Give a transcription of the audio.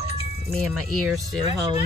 Me and my ears still holding.